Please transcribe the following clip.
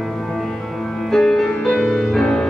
(no speech)